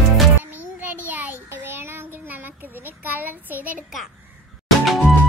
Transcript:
മീൻ റെഡിയായി. വേണമെങ്കിൽ നമുക്കിതിന് കളർ ചെയ്തെടുക്കാം.